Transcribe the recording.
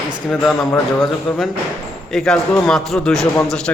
স্ক্রিনে দেওয়া নাম্বারে যোগাযোগ করবেন। এই কাজগুলো মাত্র 250 টাকা।